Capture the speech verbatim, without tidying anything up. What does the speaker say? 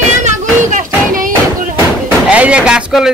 এই যে গাছ।